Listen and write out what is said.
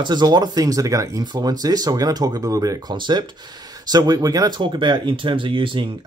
There's a lot of things that are going to influence this, so we're going to talk a little bit about concept. So we're going to talk about in terms of using